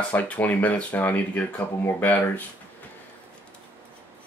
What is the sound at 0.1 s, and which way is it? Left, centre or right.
Speech, left.